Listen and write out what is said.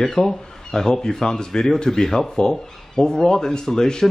Vehicle. I hope you found this video to be helpful. Overall, the installation